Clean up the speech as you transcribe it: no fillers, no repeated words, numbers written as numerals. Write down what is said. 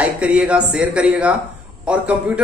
Like करिएगा, share करिएगा और कंप्यूटर।